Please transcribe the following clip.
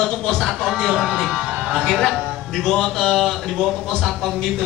Ke pos satpam nih orang nih. Akhirnya dibawa ke pos satpam gitu.